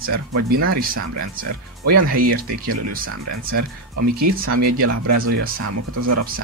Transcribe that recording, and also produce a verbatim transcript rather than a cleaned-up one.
Vagy bináris számrendszer olyan helyi értékjelölő számrendszer, ami két számjeggyel ábrázolja a számokat az arab.